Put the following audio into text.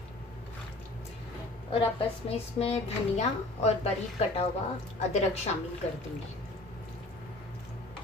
और आपस में इसमें धनिया और बारीक कटा हुआ अदरक शामिल कर दूँगी।